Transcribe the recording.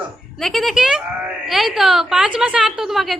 দেখি দেখি, এই তো 5 মাসে হাঁটতো তোমাকে।